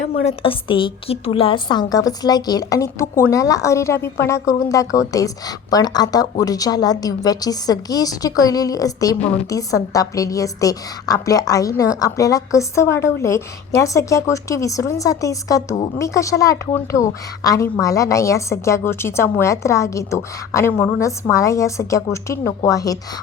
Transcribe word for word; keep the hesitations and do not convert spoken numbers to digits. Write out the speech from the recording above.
म्हणत असते की तुला सांगावंच लागेल आणि तू कोणाला अरेरावीपणा करून दाखवतेस. पण आता ऊर्जाला दिव्याची सगळी हिस्ट्री कळलेली असते, म्हणून ती संतापलेली असते. आपल्या आईनं आपल्याला कसं वाढवलंय या सगळ्या गोष्टी विसरून जातेस का तू? मी कशाला आठवून ठेवू? आणि मला ना या सगळ्या गोष्टीचा मुळात राग येतो आणि म्हणूनच मला या सगळ्या गोष्टी नको आहेत.